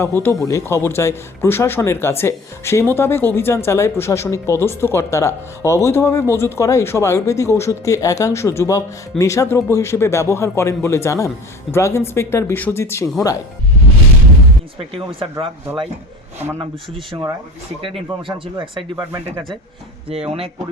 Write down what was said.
হতো বলে খবর যায় প্রশাসনের কাছে। সেই মোতাবেক অভিযান চালায় প্রশাসনিক পদস্থ কর্তারা। অবৈধভাবে মজুত করা এসব আয়ুর্বেদিক ঔষধকে একাংশ যুবক নেশাদ্রব্য হিসেবে ব্যবহার করেন বলে জানান drug inspector Biswajit Singha Roy. Inspecting officer drug Dhalai, আমার নাম বিশ্বজিৎ সিংহ রায়। সিক্রেট ইনফরমেশান ছিল এক্সাইজ ডিপার্টমেন্টের কাছে যে অনেক।